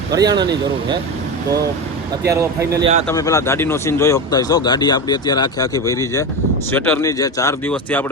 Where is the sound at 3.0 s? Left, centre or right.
Centre.